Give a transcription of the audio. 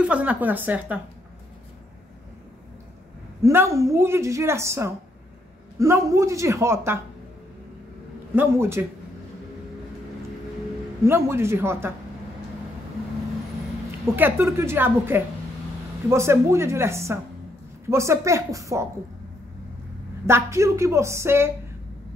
Fazendo a coisa certa. Não mude de direção. Não mude de rota. Não mude. Não mude de rota. Porque é tudo que o diabo quer. Que você mude a direção. Que você perca o foco daquilo que você